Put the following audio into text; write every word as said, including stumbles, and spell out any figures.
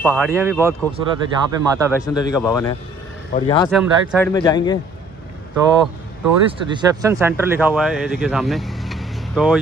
पहाड़ियाँ भी बहुत खूबसूरत है जहाँ पे माता वैष्णो देवी का भवन है। और यहाँ से हम राइट साइड में जाएंगे तो tourist reception centre लिखा हुआ है, ये देखिए सामने। तो।